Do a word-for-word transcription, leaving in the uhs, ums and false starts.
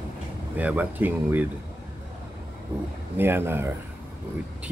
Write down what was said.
Me have a thing with me and her. We